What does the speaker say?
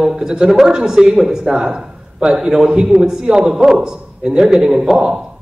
because it's an emergency when it's not. But, you know, when people would see all the votes and they're getting involved.